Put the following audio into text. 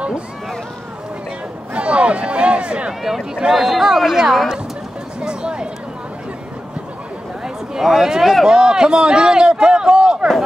Oh, yeah. Oh, that's a good ball. Come on, get in there, purple.